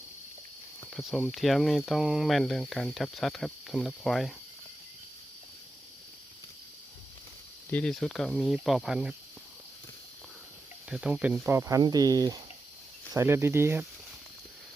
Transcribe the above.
ผสมเทียมนี่ต้องแม่นเรื่องการจับสัตว์ครับสำหรับควาย ดีที่สุดก็มีปอพันธุ์ครับ แต่ต้องเป็นปอพันธุ์ที่ สายเลือดดีๆครับ